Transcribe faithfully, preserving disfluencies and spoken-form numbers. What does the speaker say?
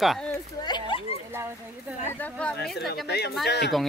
K. Me tocó a mí, que me tomaron. Y con